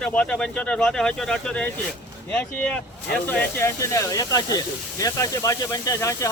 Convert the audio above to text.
72, 75, 76, 77, 78, 80, 80, 180, 80 ને 81, 81, 82, 85, 86.